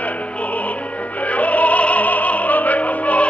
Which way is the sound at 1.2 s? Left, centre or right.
Left.